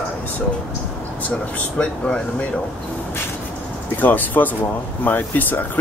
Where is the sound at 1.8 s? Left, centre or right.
Left.